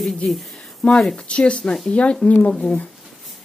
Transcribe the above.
Впереди. Марик, честно, я не могу.